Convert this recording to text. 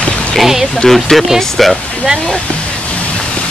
Hey, do different stuff. Is that a horse?